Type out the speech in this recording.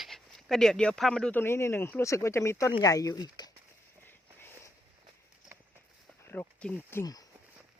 ก็เดี๋ยวพามาดูตรงนี้นิดหนึ่งรู้สึกว่าจะมีต้นใหญ่อยู่อีก รกจริงๆ